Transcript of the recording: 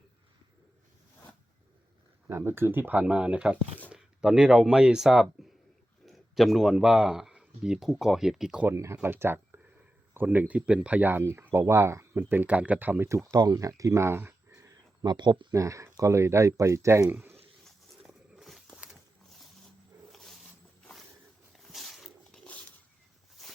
นะเมื่อคืนที่ผ่านมานะครับ ตอนนี้เราไม่ทราบ จำนวนว่ามีผู้ก่อเหตุกี่คนนะฮะหลังจาก คนหนึ่งที่เป็นพยานบอกว่ามันเป็นการกระทำไม่ถูกต้องนะที่มาพบนะก็เลยได้ไปแจ้ง